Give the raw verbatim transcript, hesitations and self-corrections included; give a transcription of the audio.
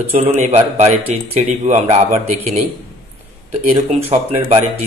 চলুন এবার বাড়িটির three D view আমরা আবার দেখে নিই। তো এরকম স্বপ্নের বাড়ির।